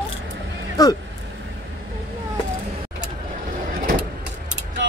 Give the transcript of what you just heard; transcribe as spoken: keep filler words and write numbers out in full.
Uh.